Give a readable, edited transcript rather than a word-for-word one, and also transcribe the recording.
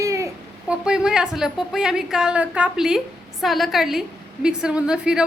पपईमध्ये असलं, पपई आम्ही काल कापली, सालं काढली, मिक्सरमधनं फिरव.